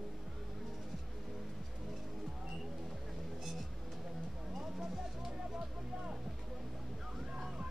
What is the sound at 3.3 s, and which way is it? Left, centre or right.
Music, centre.